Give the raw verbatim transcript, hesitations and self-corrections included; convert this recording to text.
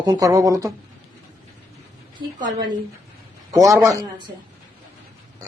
কখন করবা বলো তো? কি করবানি? করবা- আছে।